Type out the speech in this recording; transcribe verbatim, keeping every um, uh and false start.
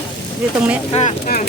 อยู่ตรงนี้ ค่ะค่ะ